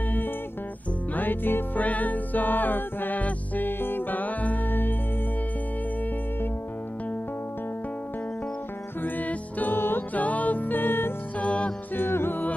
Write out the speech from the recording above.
Mighty friends are passing by. Crystal dolphins talk to